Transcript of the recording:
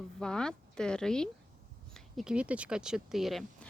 2, 3 і квіточка 4.